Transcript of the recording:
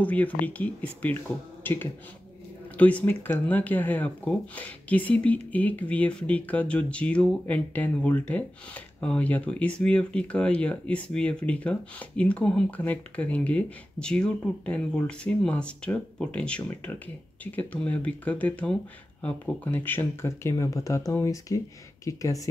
VFD की speed को, ठीक है। तो इसमें करना क्या है आपको, किसी भी एक VFD का जो 0 एंड 10 वोल्ट है, या तो इस VFD का या इस VFD का, इनको हम कनेक्ट करेंगे 0 टू 10 वोल्ट से मास्टर पोटेंशियोमीटर के, ठीक है। तो मैं अभी कर देता हूँ आपको कनेक्शन करके मैं बताता हूँ इसके कि कैसे।